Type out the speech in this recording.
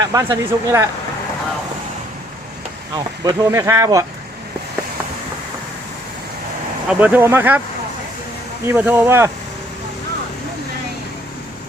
บ้านสันติสุขนี่แหละ เอาเบอร์โทรไหมครับบ่ เอาเบอร์โทรมาครับ มีเบอร์โทรป่ะ